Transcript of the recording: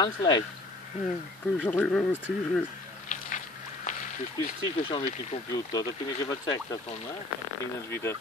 Ganz leicht. Ja, du schon lieber was tief ist. Du spielst sicher schon mit dem Computer, da bin ich überzeugt davon, ne? Hin und wieder.